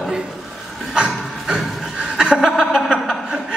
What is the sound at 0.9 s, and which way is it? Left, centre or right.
Chuckle, centre.